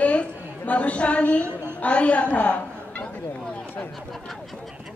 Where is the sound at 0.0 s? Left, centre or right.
Left.